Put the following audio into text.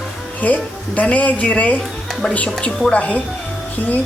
हे धने जिरे बडीशोपची पूड आहे ही.